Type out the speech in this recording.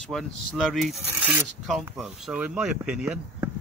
One slurry to your compost. So in my opinion,